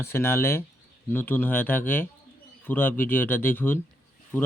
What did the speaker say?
চ্যানেলে নতুন হয়ে থাকে পুরো ভিডিওটা দেখুন। পুরো।